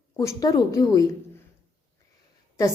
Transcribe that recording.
कुष्ठरोगी होईल.